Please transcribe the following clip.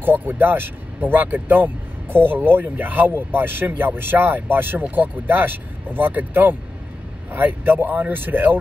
Kwadash, Barakathum, Kol Haloyim, Yahweh, Bashim, Yahushai, Bashim Kwadash, Barakathum. All right, double honors to the elders.